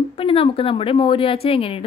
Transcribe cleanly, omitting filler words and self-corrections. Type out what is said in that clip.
പിന്നെ നമുക്ക് നമ്മുടെ മോരുകാച്ചത് എങ്ങനെയുണ്ട്.